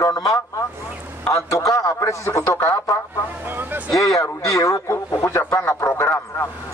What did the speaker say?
Environnement. En tout cas, après sisi kutoka hapa, yeye arudie huku kukuja panga programme.